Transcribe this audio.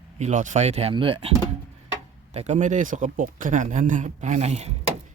มีหลอดไฟแถมด้วย แต่ก็ไม่ได้สกปรกขนาดนั้นนะครับภายใน